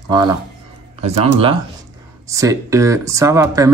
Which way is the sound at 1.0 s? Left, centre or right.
Centre.